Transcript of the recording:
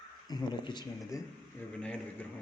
Kitchen అనేది వినాయకుడి విగ్రహం.